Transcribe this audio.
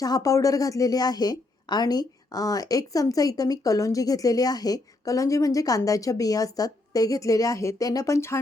चहा पावडर घातलेली आहे आणि 1 चमचा इथं मी कलोंजी घेतलेली आहे. कलोंजी म्हणजे कांद्याच्या बिया असतात ते घेतलेले आहे. त्यानं पण छान.